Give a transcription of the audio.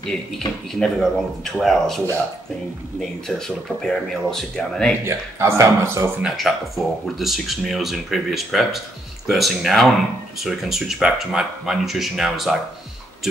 You can never go longer than 2 hours without needing to sort of prepare a meal or sit down and eat. Yeah, I've found myself in that trap before with the 6 meals in previous preps versus now, and sort of can switch back to my nutrition now is like, do